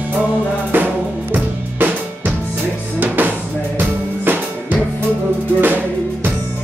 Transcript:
All I know, snakes and snails, and you're full of grace.